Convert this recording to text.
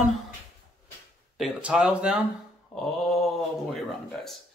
They got the tiles down all the way around, guys.